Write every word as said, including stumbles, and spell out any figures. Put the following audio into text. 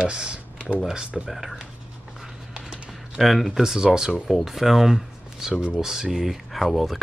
The less the better. And this is also old film, so we will see how well the